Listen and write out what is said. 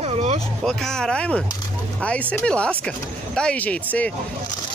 É lógico. Pô, caralho, mano. Aí você me lasca. Tá aí, gente. Você...